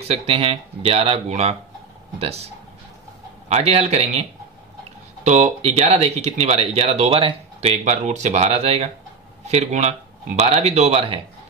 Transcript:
सकते हैं 11 गुणा 10। आगे हल करेंगे तो 11 देखिए कितनी बार है, 11 दो बार है तो एक बार रूट से बाहर आ जाएगा, फिर गुणा 12 भी दो बार है।